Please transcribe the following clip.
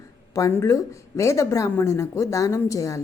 పండ్లు వేద బ్రాహ్మణునకు దానం చేయాలి.